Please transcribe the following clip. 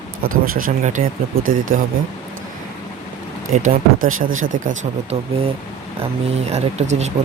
অথবা শ্মশান ঘাটে আপনার পুঁতে দিতে হবে। এটা পোতার সাথে সাথে কাজ হবে। তবে আমি আরেকটা জিনিস।